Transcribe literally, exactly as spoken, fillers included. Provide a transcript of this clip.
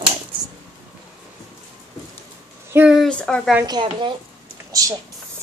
Lights. Here's our brown cabinet. Chips.